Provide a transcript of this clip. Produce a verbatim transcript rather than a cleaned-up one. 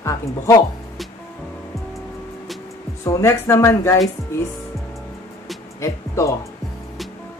Aking buhok. So, next naman guys is ito.